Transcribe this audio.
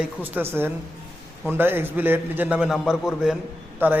খুঁজতেছেন Honda x blade নিজের নামে নাম্বার করবেন, তারা।